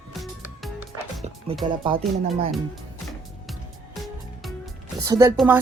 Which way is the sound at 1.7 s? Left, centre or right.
Centre.